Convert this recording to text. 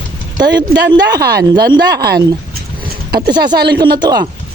Tayo, dandahan, dandahan. At isasalin ko na to ah.